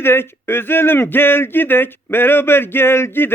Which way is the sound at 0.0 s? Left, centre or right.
Left.